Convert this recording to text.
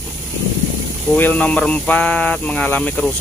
Kuil nomor 4 mengalami kerusakan.